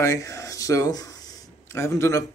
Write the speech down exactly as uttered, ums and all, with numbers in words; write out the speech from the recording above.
Hi, so I haven't done a